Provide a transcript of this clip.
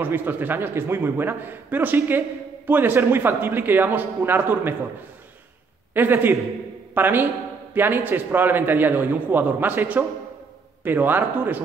Visto estos años, que es muy muy buena, pero sí que puede ser muy factible que veamos un Arthur mejor. Es decir, para mí, Pjanic es probablemente a día de hoy un jugador más hecho, pero Arthur es un